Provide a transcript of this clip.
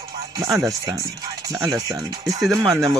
Mi understand. Mi understand. Yuh see di man dem weh